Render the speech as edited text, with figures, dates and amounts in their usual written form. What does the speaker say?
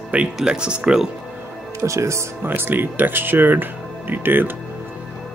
Big Lexus grille, which is nicely textured, detailed.